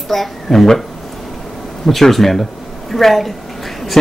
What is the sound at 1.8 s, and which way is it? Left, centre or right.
Speech, centre.